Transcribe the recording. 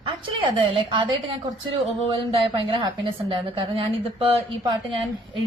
Actually അതെ, like ആദ്യമായിട്ട് ഞാൻ കുറച്ചൊരു ഓവർവെൽംഡ് ആയ ഭയങ്കര ഹാപ്പിനെസ് ഉണ്ടായിരുന്നു. കാരണം ഞാൻ ഇതിപ്പോ ഈ പാട്ട് ഞാൻ